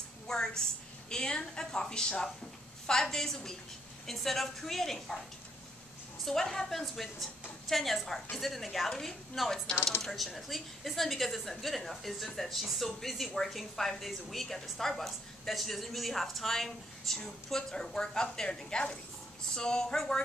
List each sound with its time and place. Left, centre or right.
0.3 s a woman's voice: centre
6.2 s a woman's voice: centre